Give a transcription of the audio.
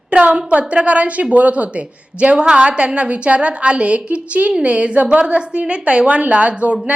Trump पत्रकारांशी बोलत होते जेव्हा त्यांना विचारण्यात आले की चीनने जबरदस्तीने तैवानला जोडण्यात.